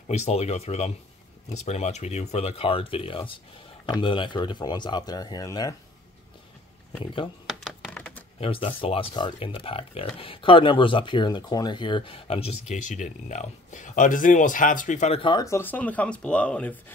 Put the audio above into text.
We slowly go through them. That's pretty much what we do for the card videos. Then I throw different ones out there here and there. There you go. That's the last card in the pack there. Card number is up here in the corner here, just in case you didn't know. Does anyone else have Street Fighter cards? Let us know in the comments below. And if